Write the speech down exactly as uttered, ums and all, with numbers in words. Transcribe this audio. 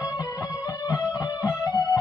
(no speech)